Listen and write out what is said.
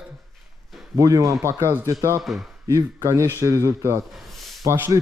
Будем вам показывать этапы и конечный результат. Пошли.